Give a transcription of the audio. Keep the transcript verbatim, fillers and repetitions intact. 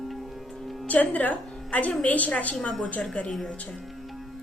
ચંદ્ર આજે મેષ રાશિમાં ગોચર કરી રહ્યો છે.